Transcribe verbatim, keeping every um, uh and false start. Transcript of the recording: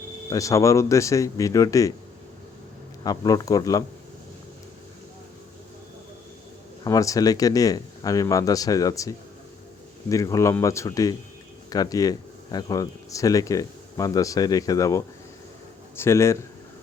তাই সবার উদ্দেশ্যেই ভিডিওটি আপলোড করলাম। আমার ছেলেকে নিয়ে আমি মাদ্রাসায় যাচ্ছি। দীর্ঘ লম্বা ছুটি কাটিয়ে এখন ছেলেকে মাদ্রাসায় রেখে যাব। ছেলের।